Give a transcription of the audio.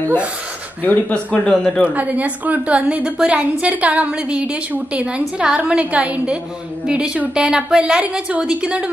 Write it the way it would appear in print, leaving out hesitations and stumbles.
Duty ഇപ്പൊ സ്കൂളിൽ വന്നിട്ടുള്ളൂ. അതെ, ഞാൻ സ്കൂളിൽ വന്ന് ഇതിപ്പോ ഒരു 5:30-ക്കാണ് നമ്മൾ വീഡിയോ ഷൂട്ട് ചെയ്യുന്നത്. 5:30 6 മണിയൊക്കെ ആയിട്ടുണ്ട് വീഡിയോ ഷൂട്ട് ചെയ്യാൻ. അപ്പൊ എല്ലാരും ഇങ്ങനെ ചോദിക്കുന്നോണ്ട്.